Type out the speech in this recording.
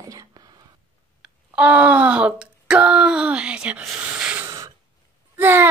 Oh, God. That.